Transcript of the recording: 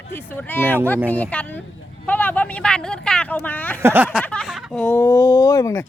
ที่สุดแล้ว แม่นอยู่ บ่ตีกัน เพราะว่าบ่มีบ้านอื่นกล้าเข้ามา โอ้ย มึงเนี่ย